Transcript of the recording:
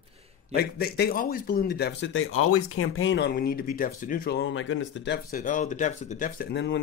Like, they always balloon the deficit. They always campaign on we need to be deficit neutral. Oh, my goodness, the deficit. Oh, the deficit, the deficit. And then when